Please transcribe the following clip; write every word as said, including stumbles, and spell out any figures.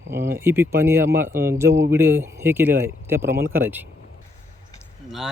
E पीक पाणी या मा जो व्हिडिओ हे केलेला आहे त्याप्रमाणे करायची.